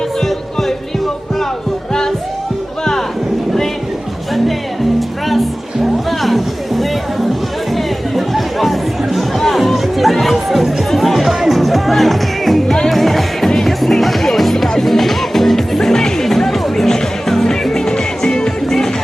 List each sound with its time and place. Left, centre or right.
0.2 s music: centre
4.9 s music: centre
7.7 s chatter: centre
12.9 s music: centre
18.6 s music: centre